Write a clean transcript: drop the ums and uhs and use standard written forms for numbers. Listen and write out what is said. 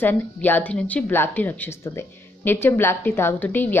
వ్యాధి నుంచి black tea రక్షిస్తుంది. నిత్యం బ్లాక్ టీ తాగుతుంటే ఈ